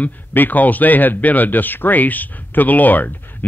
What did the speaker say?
because they had been a disgrace to the Lord.